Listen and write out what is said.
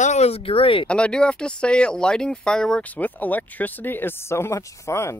That was great. And I do have to say, lighting fireworks with electricity is so much fun.